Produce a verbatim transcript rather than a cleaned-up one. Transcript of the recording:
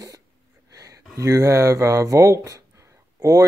You have uh, Volt, Oil.